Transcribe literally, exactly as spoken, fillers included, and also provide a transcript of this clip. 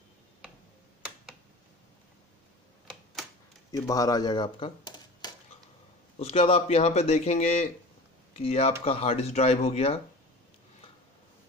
ये बाहर आ जाएगा आपका। उसके बाद आप यहाँ पे देखेंगे कि ये आपका hard disk drive हो गया।